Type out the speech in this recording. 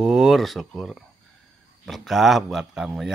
Syukur, berkah buat kamu ya.